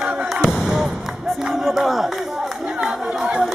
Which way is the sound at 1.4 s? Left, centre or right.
Centre.